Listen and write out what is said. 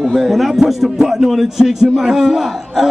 When I push the button on the chicks, it might flop.